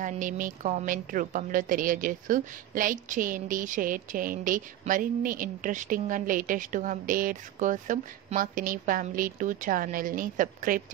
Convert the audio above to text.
మీ comment రూపంలో తెలియజేస్తూ like చేయండి, షేర్ చేయండి. మరిన్ని interesting and latest updates కోసం మా సినీ ఫ్యామిలీ 2 ఛానల్ని సబ్స్క్రైబ్.